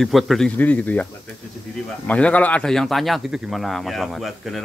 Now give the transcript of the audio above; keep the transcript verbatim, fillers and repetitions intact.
Dibuat breeding sendiri gitu ya? Buat breeding sendiri, Pak. Maksudnya kalau ada yang tanya gitu gimana, Mas Slamet? Ya, buat generasi.